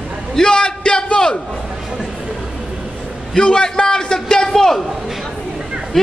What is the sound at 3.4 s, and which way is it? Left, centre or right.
Speech, centre.